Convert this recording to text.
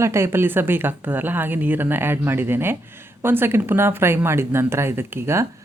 ಟೈಪಲ್ಲಿ ಸಹ ಬೇಕಾಗ್ತದಲ್ಲ, ಹಾಗೆ ನೀರನ್ನು ಆ್ಯಡ್ ಮಾಡಿದ್ದೇನೆ. ಒಂದು ಸೆಕೆಂಡ್ ಪುನಃ ಫ್ರೈ ಮಾಡಿದ ನಂತರ ಇದಕ್ಕೀಗ.